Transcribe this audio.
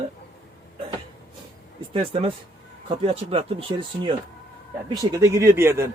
İster istemez kapıyı açık bıraktım, içeri siniyor. Yani bir şekilde giriyor bir yerden.